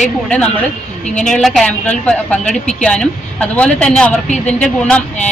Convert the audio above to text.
കൂടെ നമ്മൾ ഇങ്ങനെയുള്ള ക്യാമ്പുകൾ പങ്കെടുപ്പിക്കാനും അതുപോലെ തന്നെ അവർക്ക് ഇതിന്റെ ഗുണം.